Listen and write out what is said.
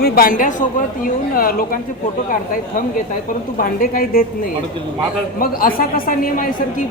तुम्ही भांड्यासोबत येऊन लोकांचे फोटो काढताय, थंब घेताय, परंतु भांडे काही देत नाही. मग असा कसा नियम आहे सर की?